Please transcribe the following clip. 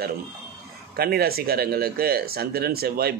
தரும். கன்னிராசிக்காரங்களுக்கு சந்திரன், செவ்வாய்,